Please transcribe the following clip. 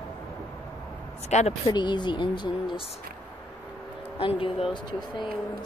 It's got a pretty easy engine, just undo those two things.